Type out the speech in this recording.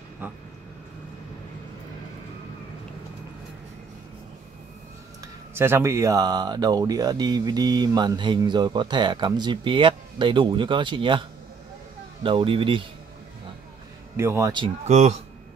Đó. Xe trang bị đầu đĩa DVD, màn hình rồi có thẻ cắm GPS đầy đủ như các anh chị nhé. Đầu DVD, điều hòa chỉnh cơ.